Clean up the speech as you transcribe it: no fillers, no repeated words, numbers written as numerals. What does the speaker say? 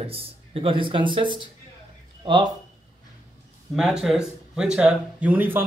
Because it consists of matters which have uniform.